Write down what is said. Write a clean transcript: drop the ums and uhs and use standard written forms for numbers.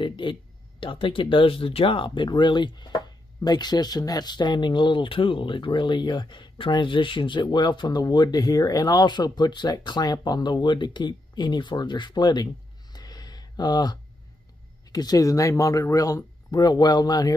I think it does the job. It really makes this an outstanding little tool. It really transitions it well from the wood to here, and also puts that clamp on the wood to keep any further splitting. You can see the name on it real, real well down here.